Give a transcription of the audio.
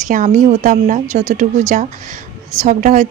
আমি হতাম না, যতটুকু যা সবটা হয়তো।